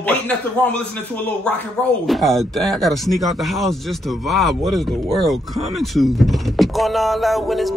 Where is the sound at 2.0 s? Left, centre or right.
Centre.